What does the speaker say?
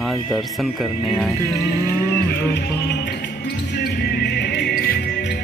आज दर्शन करने आए।